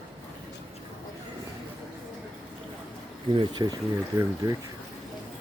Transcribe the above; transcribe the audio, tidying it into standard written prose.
Yine çeşmeye döndük.